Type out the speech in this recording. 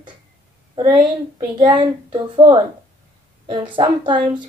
Rain began to fall, and sometimes.